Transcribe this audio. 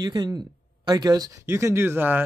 I guess you can do that.